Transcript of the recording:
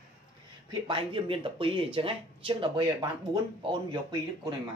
ភាគបែងវាមានតែ2អញ្ចឹងណា។ អញ្ចឹងដើម្បីឲ្យបាន4 បងអូនយក2នេះគុណឲ្យ